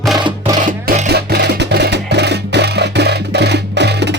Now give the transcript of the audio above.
(no speech)